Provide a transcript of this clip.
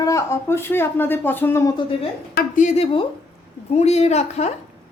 আপনারা অবশ্যই আপনাদের পছন্দ মতো দেবেন। আর দিয়ে দেব গুঁড়িয়ে রাখা।